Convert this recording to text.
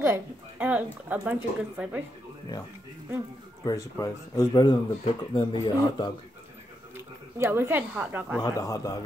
Good. And a bunch of good flavors. Yeah. Very surprised. It was better than the pickle, than the hot dog. Yeah, we tried hot dog last time. We had the hot dog.